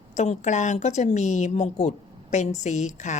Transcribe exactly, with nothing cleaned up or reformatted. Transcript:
ตรงกลางก็จะมีมงกุฎเป็นสีขาว